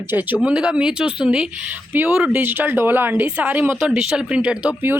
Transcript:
చేయొచ్చు. ముందుగా మీరు చూస్తుంది ప్యూర్ డిజిటల్ డోలా అండి. శారీ మొత్తం డిజిటల్ ప్రింటెడ్తో ప్యూర్.